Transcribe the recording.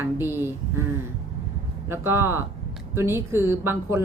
างดี แล้วก็ตัวนี้คือบางคน